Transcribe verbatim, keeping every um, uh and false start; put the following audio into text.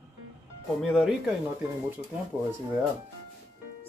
Comida rica y no tiene mucho tiempo, es ideal.